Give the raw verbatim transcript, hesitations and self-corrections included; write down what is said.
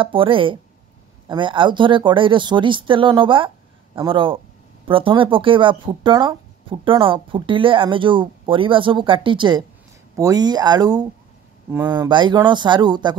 ପରେ ଆମେ ଆଉ ଥରେ କଡ଼େଇରେ ସୋରିଷ ତେଲ ନେବା। ଆମର ପ୍ରଥମେ ପକାଇବା ଫୁଟଣ। ଫୁଟଣ ଫୁଟିଲେ ଆମେ ଯେଉଁ ପରିବା ସବୁ କାଟିଛେ, ପୋଇ, ଆଳୁ, ବାଇଗଣ, ସାରୁ, ତାକୁ।